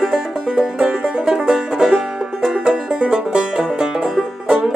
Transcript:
(no speech)